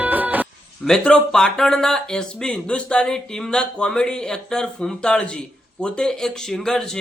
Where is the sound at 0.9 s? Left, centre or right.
Centre.